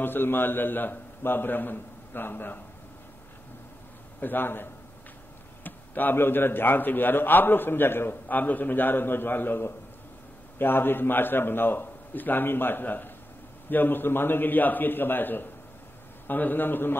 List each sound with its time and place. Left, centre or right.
0.0 s a man's voice: left
4.2 s a man's voice: left
8.3 s a man's voice: left